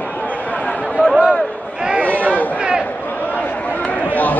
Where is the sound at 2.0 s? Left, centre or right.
Right.